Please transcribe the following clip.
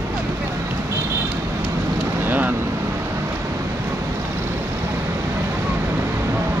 Ayan.